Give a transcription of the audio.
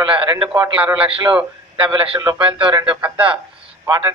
2,60,000 70 లక్షల రూపాయలతో రెండు పెద్ద వాటర్.